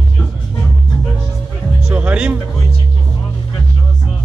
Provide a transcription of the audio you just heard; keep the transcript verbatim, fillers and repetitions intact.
Что, горим?